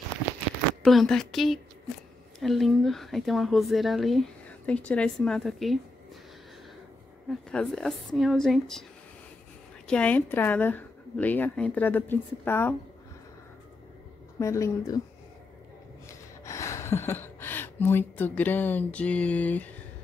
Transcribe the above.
Planta aqui. É lindo. Aí tem uma roseira ali. Tem que tirar esse mato aqui. A casa é assim, ó, gente. Aqui é a entrada. Ali, a entrada principal. É lindo. Muito grande.